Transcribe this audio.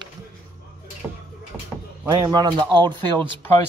I am running the Oldfields Pro